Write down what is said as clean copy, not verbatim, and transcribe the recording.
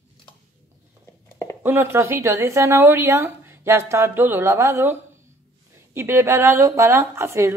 Unos trocitos de zanahoria, ya está todo lavado y preparado para hacerlo.